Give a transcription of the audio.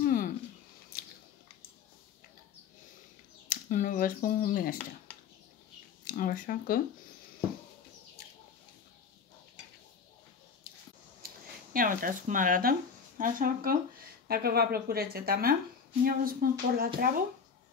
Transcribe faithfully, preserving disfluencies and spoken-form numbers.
Mm. Nu vă spun cum este. Așa că ia uitați cum arată. Așa că, dacă v-a plăcut rețeta mea, eu vă spun spor la treabă.